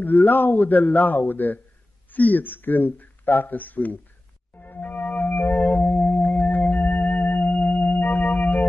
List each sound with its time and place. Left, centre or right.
0.0 s speech: left
4.6 s music: left